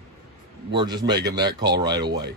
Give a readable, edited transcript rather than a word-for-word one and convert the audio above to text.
We're just making that call right away.